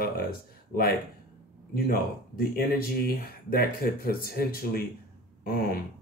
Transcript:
Us like, you know, the energy that could potentially